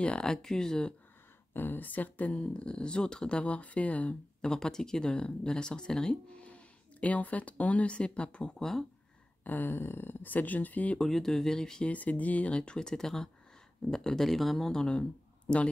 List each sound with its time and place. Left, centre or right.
0.0 s speech: left
1.5 s speech: left
2.3 s speech: left
4.4 s speech: centre
6.4 s speech: left
9.4 s a sound: left
9.8 s speech: left
11.0 s speech: centre
11.9 s speech: left
12.4 s speech: left
12.7 s speech: centre
14.7 s speech: centre
15.0 s speech: left